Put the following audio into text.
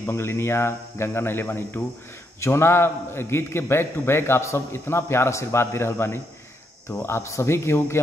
बंगलिनिया, गंगा नहले बानी 2, जोना गीत के bank two bank आप सब इतना प्यार आशीर्वाद दे रहल बानी, तो आप सभी केहू के।